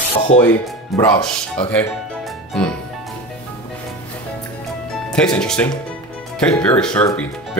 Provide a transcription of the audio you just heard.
Ahoj Brauš, okay? Tastes interesting. Tastes very syrupy.